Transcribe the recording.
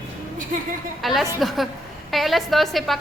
Ay, alas 12 pa.